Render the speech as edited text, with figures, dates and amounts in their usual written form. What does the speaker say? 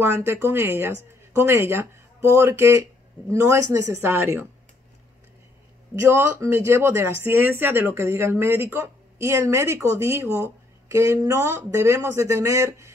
Guantes con ella, porque no es necesario. Yo me llevo de la ciencia, de lo que diga el médico, y el médico dijo que no debemos de tener